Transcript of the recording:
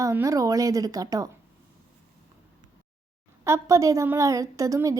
ഒന്ന് റോൾ ചെയ്തെടുക്കാം കേട്ടോ. അപ്പോൾ അതേ നമ്മൾ അടുത്തതും.